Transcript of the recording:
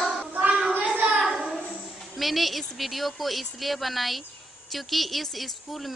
मैंने इस वीडियो को इसलिए बनाई क्योंकि इस स्कूल।